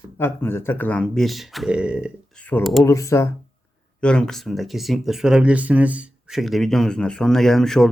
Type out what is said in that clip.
Aklınıza takılan bir soru olursa yorum kısmında kesinlikle sorabilirsiniz. Bu şekilde videomuzun da sonuna gelmiş olduk.